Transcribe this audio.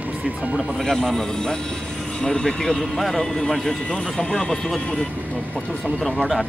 उपस्थित सम्पूर्ण पत्रकार महानुभावहरूमा मेरो व्यक्तिगत रूपमा र उद्योग वाणिज्य चितवन र सम्पूर्ण वस्तुगत उद्योग वस्तु सङ्घको तर्फबाट हार्दिक।